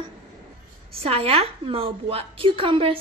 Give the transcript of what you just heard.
Saya mau buat cucumber.